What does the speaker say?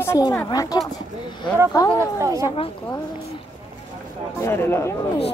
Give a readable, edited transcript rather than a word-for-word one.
Seeing a rocket? Oh, it's a rocket.